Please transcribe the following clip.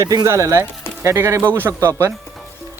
Setting झालेला आहे. या ठिकाणी बघू शकतो आपण.